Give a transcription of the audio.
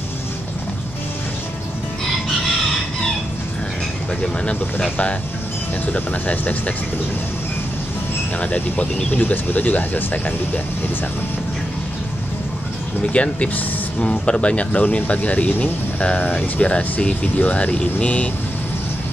Nah, bagaimana beberapa yang sudah pernah saya stek-stek sebelumnya. Yang ada di pot ini pun juga sebetulnya juga hasil stekan juga, jadi sama. Demikian tips memperbanyak daun mint pagi hari ini. Inspirasi video hari ini.